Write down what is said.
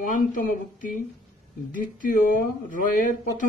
1তম ভুক্তি, দ্বিতীয় রয়ের প্রথম।